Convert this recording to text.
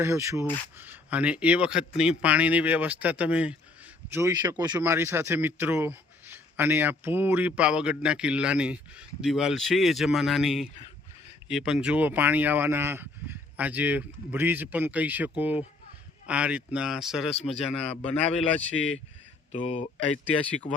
રહ્યો છું અને એ વખતની પાણીની વ્યવસ્થા તમે જોઈ શકો છો મારી સાથે મિત્રો. અને આ પૂરી પાવાગઢના કિલ્લાની દિવાલ છે એ જમાનાની. એ પણ જુઓ, પાણી આવવાના આજે બ્રિજ પણ કહી શકો, આ રીતના સરસ મજાના બનાવેલા છે. તો ઐતિહાસિક.